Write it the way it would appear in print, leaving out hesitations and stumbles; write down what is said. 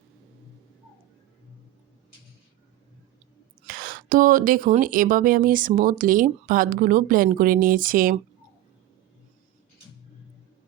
তো দেখুন, এভাবে আমি স্মুথলি ভাতগুলো ব্লেন্ড করে নিয়েছি।